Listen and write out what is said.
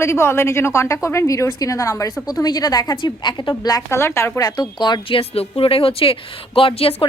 দিব, অনলাইনের জন্য কন্ট্যাক্ট করবেন ভিডিওর স্ক্রিনে দেওয়া নাম্বারে। সো প্রথমে যেটা দেখাচ্ছি, একে তো ব্ল্যাক কালার, তারপর এত গর্জিয়াস লুক, পুরোটাই হচ্ছে গর্জিয়াস করে।